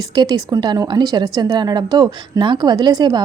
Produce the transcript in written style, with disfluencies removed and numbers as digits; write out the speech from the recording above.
రిస్కే తీసుకుంటాను అని శరత్చంద్ర అనడంతో నాకు వదిలేసే.